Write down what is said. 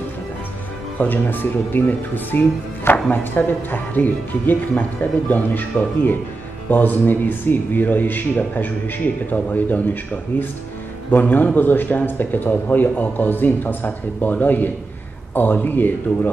داده است. خواجه نصیرالدین طوسی مکتب تحریر که یک مکتب دانشگاهی بازنویسی، ویرایشی و پژوهشی کتاب‌های دانشگاهی است، بنیان گذاشته است و کتاب‌های آغازین تا سطح بالای عالی دوره.